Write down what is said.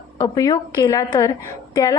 अपयोग केला तर त्याला.